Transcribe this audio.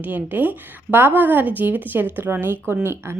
అంటే బాబాగారి జీవిత చరిత్రలోని కొన్ని.